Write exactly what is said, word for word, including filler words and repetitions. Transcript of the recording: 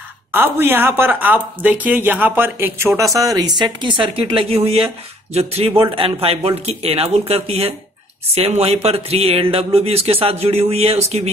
अब यहाँ पर आप देखिए, यहाँ पर एक छोटा सा रीसेट की सर्किट लगी हुई है जो three volt and five volt की एनाबल करती है। सेम वहीं पर three L W भी उसके साथ जुड़ी हुई है, उसकी भी।